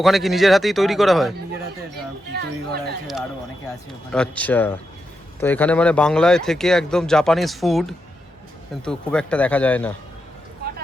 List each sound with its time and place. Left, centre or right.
0.0 s speech: centre
2.3 s speech: right
4.1 s speech: centre